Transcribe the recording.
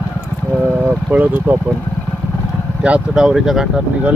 पळत होतो आपण, त्याच डावरेच्या घाटात निघालो.